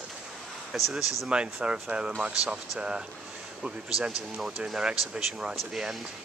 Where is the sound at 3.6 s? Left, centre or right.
Centre.